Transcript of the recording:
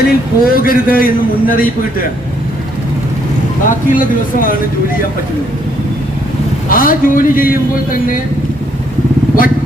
പോകരുത് എന്ന് മുന്നറിയിപ്പ് കിട്ടുക. ബാക്കിയുള്ള ദിവസമാണ് ജോലി ചെയ്യാൻ പറ്റുന്നത്. ആ ജോലി ചെയ്യുമ്പോൾ തന്നെ.